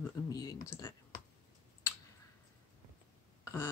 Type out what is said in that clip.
A meeting today.